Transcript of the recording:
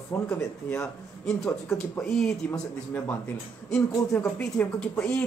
Phone kavet thei a, in thot chu kakipah e ti masat ding chu me ban teng le. In call thei kakipah thei kakipah e.